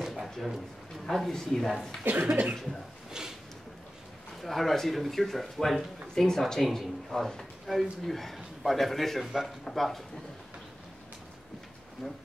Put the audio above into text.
About journalism. How do you see that in the future now? How do I see it in the future? Well, things are changing, aren't they? By definition, but no.